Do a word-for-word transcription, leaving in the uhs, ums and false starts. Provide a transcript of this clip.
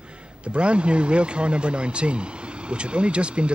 The brand new railcar number nineteen, which had only just been